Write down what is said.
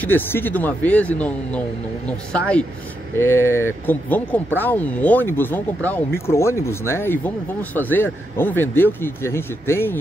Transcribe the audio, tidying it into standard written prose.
Decide de uma vez e não sai. Vamos comprar um ônibus, vamos comprar um micro-ônibus, né? E vamos fazer, vamos vender o que a gente tem.